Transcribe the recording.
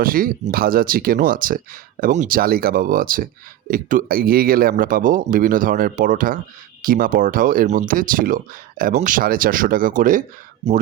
পাশাপাশি ভাজা চিকেনও আছে এবং জালি কাবাবও আছে। একটু এগিয়ে গেলে আমরা পাবো বিভিন্ন ধরনের পরোটা, কিমা পরোটাও এর মধ্যে ছিল এবং 450 টাকা করে।